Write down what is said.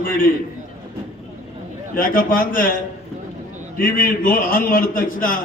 ಬೇಡಿ. ಯಾಕಪ್ಪ ಅಂದ್ರೆ TV on ಮಾಡಿದ ತಕ್ಷಣ.